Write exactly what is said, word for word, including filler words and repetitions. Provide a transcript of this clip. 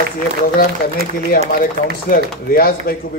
ये प्रोग्राम करने के लिए हमारे काउंसलर रियाज भाई को भी।